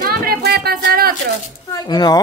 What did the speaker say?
Nombre puede pasar otro. No.